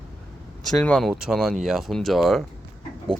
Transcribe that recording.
75,000원 이하 손절.